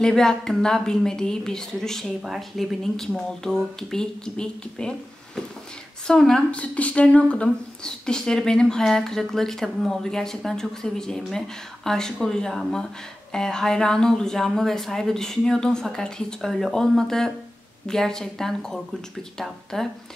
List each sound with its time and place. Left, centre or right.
0.0 s speech: centre